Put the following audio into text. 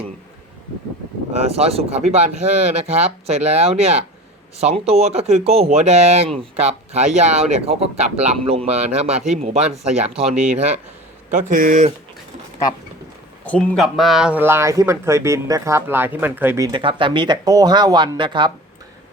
ซอยสุขาภิบาล 5 นะครับ เสร็จแล้วเนี่ยสองตัวก็คือโก้หัวแดงกับขายาวเนี่ยเขาก็กลับลำลงมานะฮะมาที่หมู่บ้านสยามธรณีนะฮะ ก็คือกลับ คุมกลับมาลายที่มันเคยบินนะครับ ลายที่มันเคยบินนะครับ แต่มีแต่โก้ 5 วันนะครับ